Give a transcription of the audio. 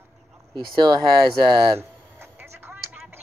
He still has,